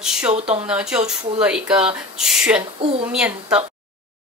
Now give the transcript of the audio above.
秋冬呢就出了一个全雾面的。